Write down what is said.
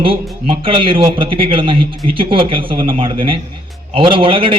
ಮಕ್ಕಳಲ್ಲಿರುವ ಪ್ರತಿಭೆಗಳನ್ನು ಹಿಚುಕುವ ಕೆಲಸವನ್ನು ಮಾಡದೇನೆ ಅವರ ಒಳಗಡೆ.